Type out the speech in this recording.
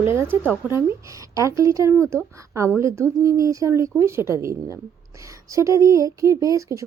গেছে, তখন আমি 1 লিটার মতো আমুলের দুধ নিয়ে নিয়েছিলাম লিকুইড, সেটা দিয়ে দিলাম। সেটা দিয়ে কি বেশ কিছু।